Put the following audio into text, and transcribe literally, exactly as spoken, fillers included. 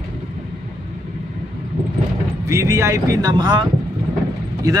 V V I P नमहा इधर।